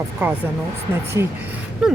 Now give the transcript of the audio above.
Вказано ось на цій, ну,